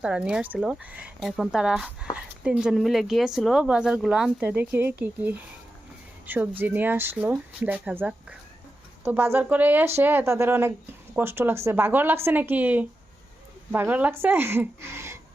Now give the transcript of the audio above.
তারা নিয়ে আসছিল। এখন তারা তিনজন মিলে গিয়েছিল বাজারগুলো আনতে, দেখি কি কি সবজি নিয়ে আসলো, দেখা যাক। তো বাজার করে এসে তাদের অনেক কষ্ট লাগছে, বাগর লাগছে নাকি? বাগর লাগছে।